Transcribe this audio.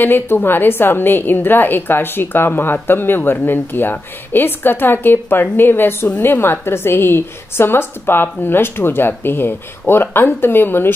मैंने तुम्हारे सामने इंदिरा एकादशी का महात्म्य वर्णन किया। इस कथा के पढ़ने व सुनने मात्र से ही समस्त पाप नष्ट हो जाते हैं और अंत में मनुष्य।